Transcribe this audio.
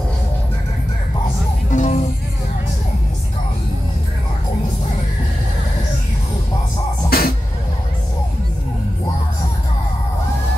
De pasión y de acción musical. Queda con ustedes Grupo Acción Oaxaca.